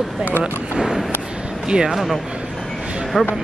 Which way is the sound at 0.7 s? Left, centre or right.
Centre.